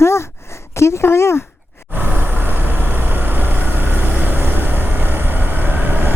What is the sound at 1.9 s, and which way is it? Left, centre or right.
Vehicle, right.